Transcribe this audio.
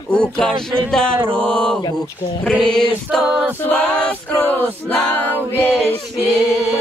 Укажи дорогу, Христос воскрес на весь свет.